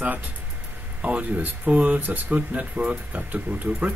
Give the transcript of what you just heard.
That audio is pulled, that's good. Network, got to go to bridge.